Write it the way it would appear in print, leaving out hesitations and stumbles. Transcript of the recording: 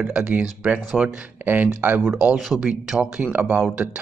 Against Brentford, and I would also be talking about the